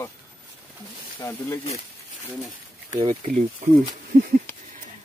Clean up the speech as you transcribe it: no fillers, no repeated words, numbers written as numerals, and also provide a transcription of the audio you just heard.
Gandul iki. Rene. Ya wit gelugu.